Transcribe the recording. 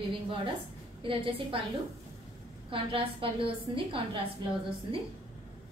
Weaving borders. ఇది వచ్చేసి పళ్ళు, కాంట్రాస్ట్ పళ్ళు వస్తుంది, కాంట్రాస్ట్ బ్లౌజ్ వస్తుంది.